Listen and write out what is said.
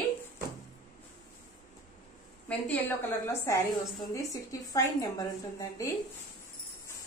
మెంతి yellow colour లో శారీ వస్తుంది. 65 నెంబర్ ఉంటుందండి.